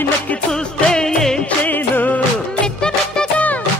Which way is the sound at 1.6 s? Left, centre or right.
Left.